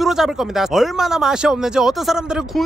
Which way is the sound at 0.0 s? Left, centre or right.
Centre.